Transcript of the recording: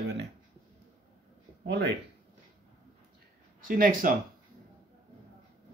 मैंने। Alright, see next sum.